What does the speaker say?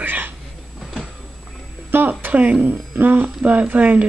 Not by playing.